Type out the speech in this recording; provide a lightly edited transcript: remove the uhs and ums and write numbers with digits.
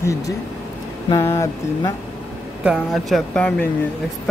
Hiji. Natina, tacha también.